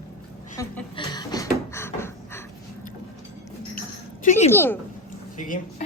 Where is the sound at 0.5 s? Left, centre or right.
Centre.